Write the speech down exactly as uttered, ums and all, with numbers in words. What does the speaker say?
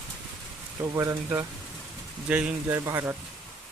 तोपर्यंत जय हिंद, जय भारत.